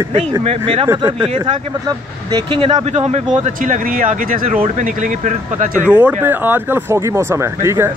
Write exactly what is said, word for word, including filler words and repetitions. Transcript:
नहीं, मे, मेरा मतलब ये था कि मतलब देखेंगे ना, अभी तो हमें बहुत अच्छी लग रही है, आगे जैसे रोड पे निकलेंगे फिर पता चलेगा। रोड पे आजकल फॉगी मौसम है, ठीक है।